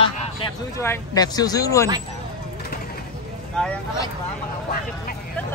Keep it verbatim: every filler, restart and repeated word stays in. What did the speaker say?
Đẹp dữ chưa anh? Đẹp siêu dữ luôn.